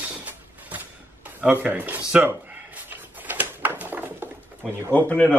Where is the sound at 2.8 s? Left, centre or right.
Right.